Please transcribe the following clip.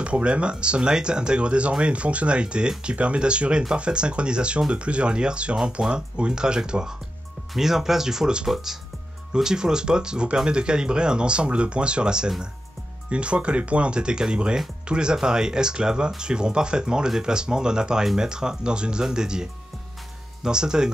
Problème, Sunlight intègre désormais une fonctionnalité qui permet d'assurer une parfaite synchronisation de plusieurs lyres sur un point ou une trajectoire. Mise en place du Followspot. L'outil Followspot vous permet de calibrer un ensemble de points sur la scène. Une fois que les points ont été calibrés, tous les appareils esclaves suivront parfaitement le déplacement d'un appareil maître dans une zone dédiée. Dans cet